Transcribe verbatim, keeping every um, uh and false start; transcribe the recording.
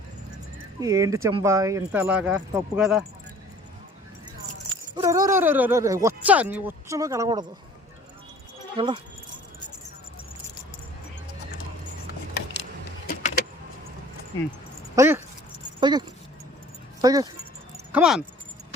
ఏంటి చెంబా ఇంత అలాగా తప్పు కదా. రే, రే, రే, రే, రే, రే, వచ్చా నీ వచ్చలో కలగకూడదు. వెళ్ళరా. ఉమ్. పైకి పైకి పైకి, కమాన్.